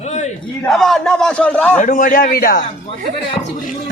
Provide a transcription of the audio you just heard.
என்னப்பா சொல்றா? நெடுங்கோடியா வீடா?